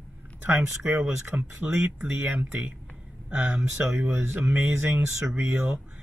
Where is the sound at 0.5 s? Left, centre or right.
Right.